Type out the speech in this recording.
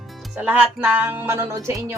Sa lahat ng manonood sa inyo.